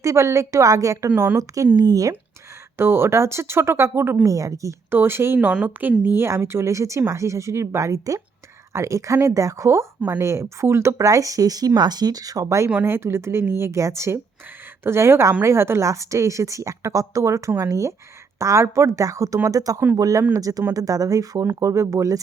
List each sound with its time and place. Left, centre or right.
0.0 s a woman's voice: right
1.1 s a woman's voice: right
1.7 s speech: right
2.7 s speech: right
4.3 s a woman's voice: right
4.9 s speech: right
5.4 s a woman's voice: centre; by 22.2 s right